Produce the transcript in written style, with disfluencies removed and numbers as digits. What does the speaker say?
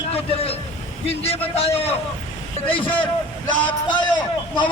Hindi ba tayo nation? Lahat tayo.